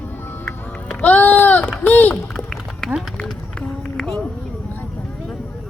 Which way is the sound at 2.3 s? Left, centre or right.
Centre.